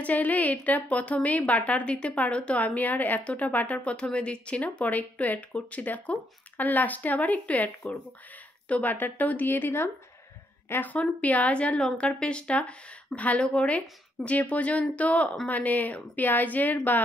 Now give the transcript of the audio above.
চাইলে এটা প্রথমেই বাটার দিতে পারো, তো আমি আর এতটা বাটার প্রথমে দিচ্ছি না, পরে একটু অ্যাড করছি দেখো, আর লাস্টে আবার একটু অ্যাড করব। তো বাটারটাও দিয়ে দিলাম। এখন পেঁয়াজ আর লঙ্কার পেস্টটা ভালো করে যে পর্যন্ত মানে পেঁয়াজের বা